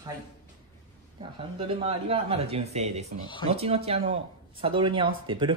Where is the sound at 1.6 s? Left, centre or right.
Centre.